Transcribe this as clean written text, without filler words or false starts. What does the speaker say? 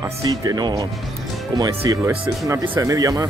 Así que no, ¿cómo decirlo? Es una pieza de media más.